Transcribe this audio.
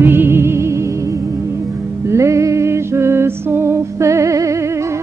Les jeux sont faits.